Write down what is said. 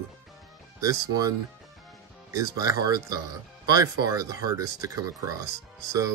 This one is by far the hardest to come across. So